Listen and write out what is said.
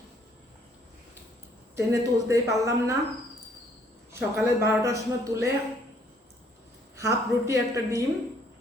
টেনে তুলতেই পারলাম না। সকালে 12টার সময় তুলে হাফ রুটি একটা ডিম।